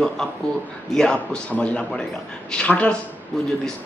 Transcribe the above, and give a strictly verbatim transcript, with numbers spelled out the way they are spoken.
आपको ये आपको समझना पड़ेगा। शटर्स को यदि।